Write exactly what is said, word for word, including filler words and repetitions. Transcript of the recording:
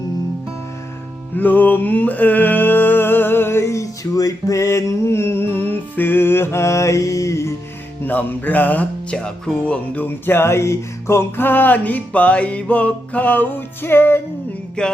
ลมเอ่ยช่วยเป็นสื่อให้ นำรักจากข่วงดวงใจของข้านี้ไปบอกเขาเช่นกัน